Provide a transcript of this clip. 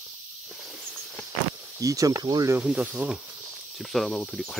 2,000평을 내 혼자서 집사람하고 둘이.